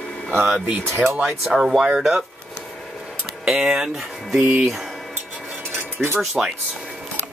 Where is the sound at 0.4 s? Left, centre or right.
Centre.